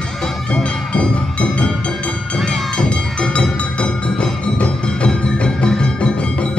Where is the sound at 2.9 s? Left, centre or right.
Left.